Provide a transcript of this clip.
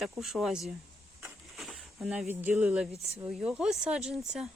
Таку шуазію. Вона відділила від свого саджанця.